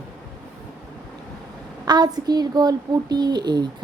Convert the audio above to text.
আজকের গল্পটি এই।